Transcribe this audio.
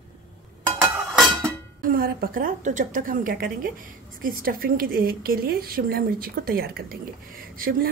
हमारा पक रहा, तो जब तक हम क्या करेंगे, इसकी स्टफिंग के लिए शिमला मिर्ची को तैयार कर देंगे। शिमला।